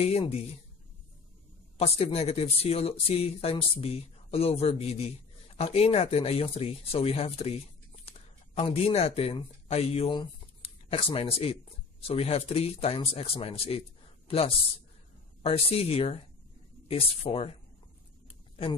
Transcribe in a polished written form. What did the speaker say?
And D, positive negative C times B all over BD. Ang A natin ay yung 3, so we have 3. Ang D natin ay yung x minus 8. So we have 3 times x minus 8 plus our C here is 4. And